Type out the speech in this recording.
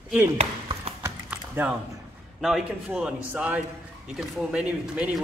In, down. Now he can fall on his side. He can fall many, many.